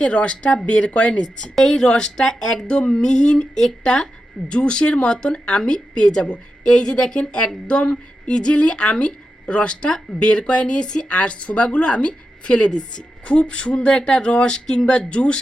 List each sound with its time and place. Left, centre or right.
0.1 s speech: left
1.2 s speech: centre
2.6 s a woman's voice: left
11.2 s a woman's voice: left